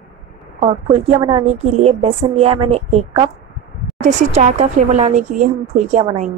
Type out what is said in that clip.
और फुल्कियाँ बनाने के लिए बेसन लिया है मैंने 1 कप। जैसे चाट का फ्लेवर लाने के लिए हम फुल्कियाँ बनाएंगे।